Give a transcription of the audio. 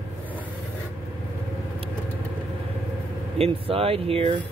Inside here,